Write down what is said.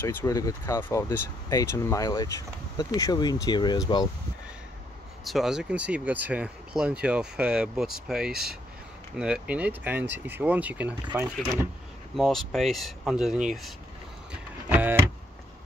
So it's really good car for this age and mileage. Let me show you interior as well. So as you can see, you've got plenty of boot space in it, and if you want, you can find even more space underneath.